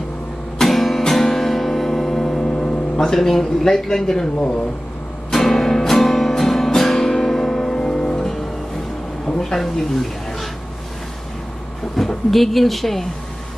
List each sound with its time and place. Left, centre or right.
0.6 s music: centre
3.2 s speech: centre
5.3 s music: centre
9.4 s speech: centre
12.0 s a sound: centre
12.3 s speech: centre